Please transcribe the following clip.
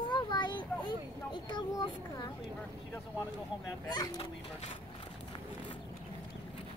Это Вовка. Leave her. She doesn't want to go home that bad, so we'll leave her.